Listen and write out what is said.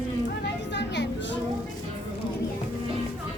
Ama bence zam gelmiş.